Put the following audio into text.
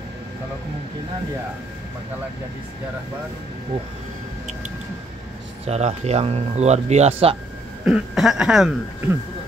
Kalau kemungkinan ya bakalan jadi sejarah baru. Sejarah yang luar biasa.